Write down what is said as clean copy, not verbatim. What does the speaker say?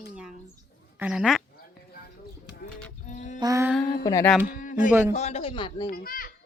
ຍັງ ອັນນັ້ນນະ ປ້າ ພຸ້ນນະດຳ มึงเบิ่ง คอนด้วยหมัดหนึ่ง.